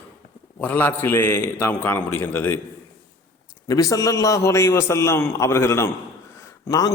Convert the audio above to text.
வரலாற்றிலே நாம் காண முடிகின்றது. நபி ஸல்லல்லாஹு அலைஹி வஸல்லம் அவர்களிடம் நாங்கள்